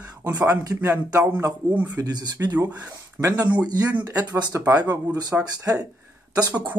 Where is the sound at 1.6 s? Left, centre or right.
Left.